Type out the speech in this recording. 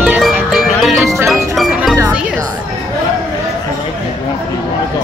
Yes, I do. Please, Josh, come out and see us.